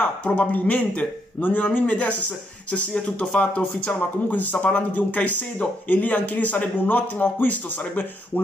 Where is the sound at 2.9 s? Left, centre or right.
Centre.